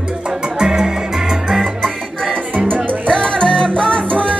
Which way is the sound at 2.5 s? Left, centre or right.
Right.